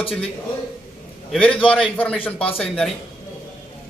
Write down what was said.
వచ్చింది, ఎవరి ద్వారా ఇన్ఫర్మేషన్ పాస్ అయిందని.